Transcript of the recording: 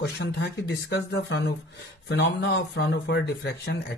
Question था कि discuss the phenomena of Fraunhofer diffraction.